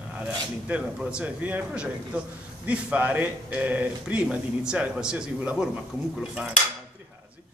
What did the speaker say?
All'interno dell'approvazione definitiva del progetto di fare, prima di iniziare qualsiasi lavoro, ma comunque lo fa anche in altri casi,